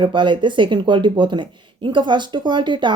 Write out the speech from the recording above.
రూపాయలు అయితే second quality పోతున్నాయి. ఇంకా ఫస్ట్ క్వాలిటీ.